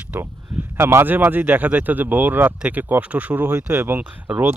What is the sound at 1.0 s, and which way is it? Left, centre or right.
Speech, right.